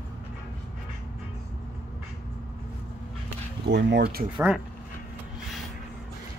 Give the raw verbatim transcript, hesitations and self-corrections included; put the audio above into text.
Going more to the front.